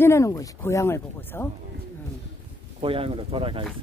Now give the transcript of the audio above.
지내는 거지, 고향을 보고서. 고향으로 돌아가 있어.